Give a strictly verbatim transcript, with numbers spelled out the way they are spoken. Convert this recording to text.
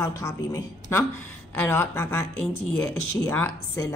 လောက်ထားပေးမယ်နော်။အဲ့တော့ဒါကအင်္ကျီရဲ့အရှည်ကဆယ်လက်။